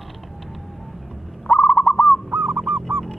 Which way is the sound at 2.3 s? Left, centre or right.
Right.